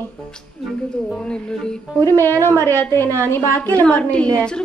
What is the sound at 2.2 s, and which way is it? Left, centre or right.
A woman's voice, left.